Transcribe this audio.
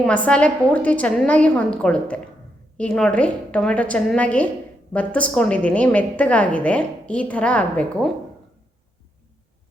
ಮಸಾಲೆ ಪೂರ್ತಿ ಚೆನ್ನಾಗಿ ಹೊಂದ್ಕೊಳ್ಳುತ್ತೆ. ಈಗ ನೋಡಿರಿ, ಟೊಮೆಟೊ ಚೆನ್ನಾಗಿ ಬತ್ತಿಸ್ಕೊಂಡಿದ್ದೀನಿ, ಮೆತ್ತಗಾಗಿದೆ. ಈ ಥರ ಆಗಬೇಕು.